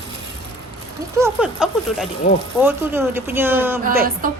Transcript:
Itu apa? Apa tu tadi? Oh. Oh, tu dia punya bag.